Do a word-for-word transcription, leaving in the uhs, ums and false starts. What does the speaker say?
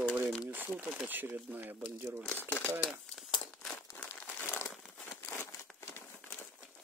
Времени суток, очередная бандероль с Китая.